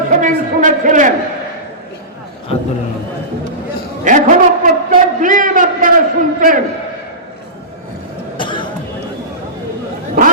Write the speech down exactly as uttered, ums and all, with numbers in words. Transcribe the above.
সেদিন শুনেছিলেন, এখনো প্রত্যেক দিন আপনারা শুনছেন।